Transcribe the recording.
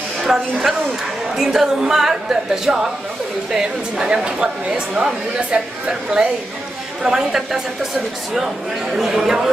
Però dintre d'un marc de joc, no? Que dius, bé, doncs aviam qui pot més, no? Amb una cert fair play, no? Però van intentar certa seducció. Vull dir, hi havia.